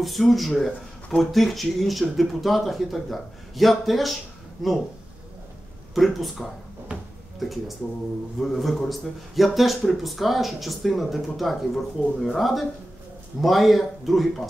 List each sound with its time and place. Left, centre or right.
0.0 s speech: centre
5.9 s speech: centre
6.9 s a sound: right
7.3 s speech: centre